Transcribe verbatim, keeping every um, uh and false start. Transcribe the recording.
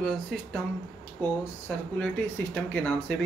System को circulatory system के नाम से भी।